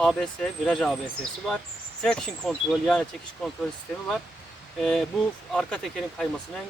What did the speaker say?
ABS, viraj ABS'si var. Traction control yani çekiş kontrol sistemi var. Bu arka tekerin kaymasını